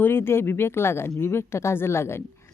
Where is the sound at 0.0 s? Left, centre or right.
Left.